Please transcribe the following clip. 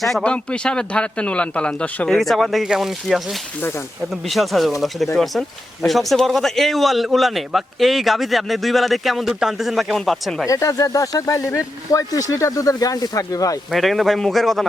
একদম পেশাবের ধারাতে উলান পালান দর্শক। এদিকে চাপান দেখি কেমন কি আছে। দেখেন। একদম বিশাল সাইজ উলান দর্শক দেখতে পাচ্ছেন। আর সবচেয়ে বড় কথা এই উলানে বা এই গাভীতে আপনি দুই বেলা দেখে কেমন দুধ টানতেছেন বা কেমন পাচ্ছেন ভাই? এটা যে দর্শক ভাই লিমিট 35 লিটার দুধের গ্যারান্টি থাকবে ভাই। ভাই এটা কিন্তু ভাই মুখের কথা না।